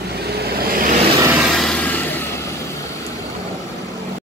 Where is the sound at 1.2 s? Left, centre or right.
Centre.